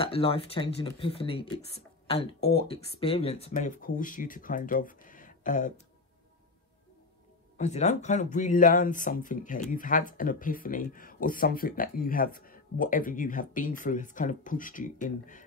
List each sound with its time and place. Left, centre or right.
0.0 s speech: left
7.5 s speech: left